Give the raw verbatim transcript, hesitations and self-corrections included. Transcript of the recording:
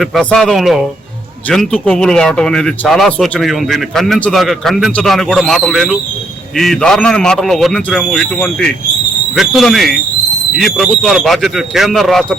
ప్రసాదంలో జంతు కొవ్వులు వాడటం అనేది చాలా శోచనీయం. దీన్ని ఖండించదాకా ఖండించడానికి కూడా మాటలు లేను. ఈ దారుణాన్ని మాటల్లో వర్ణించలేము. ఇటువంటి వ్యక్తులని ఈ ప్రభుత్వాల బాధ్యత, కేంద్ర రాష్ట్ర.